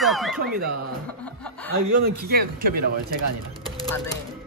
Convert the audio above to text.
극혐이다. 아, 이거는 기계가 극혐이라고요, 제가 아니라. 아, 네.